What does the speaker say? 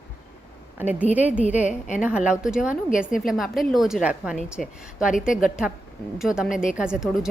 અને ધીરે ધીરે એને હલાવતું જવાનું. ગેસની ફ્લેમ આપણે લો જ રાખવાની છે. તો આ રીતે ગઠ્ઠા જો તમને દેખાશે થોડું.